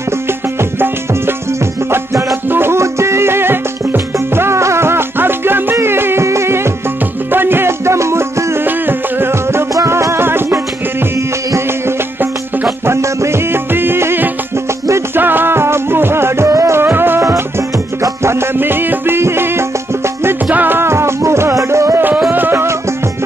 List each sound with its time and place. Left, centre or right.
0.6 s music: right
1.9 s music: right
12.8 s music: right
16.8 s music: right
22.3 s music: right